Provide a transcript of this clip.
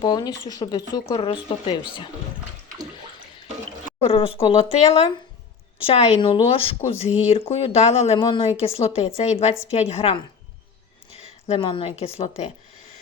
Повністю, щоб цукор розтопився. Цукор розколотила, чайну ложку з гіркою дала лимонної кислоти. Це і 25 грам лимонної кислоти.